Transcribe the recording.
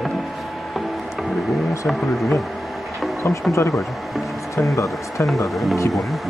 그리고 샘플을 주면 30분짜리 걸죠. 스탠다드, 기본.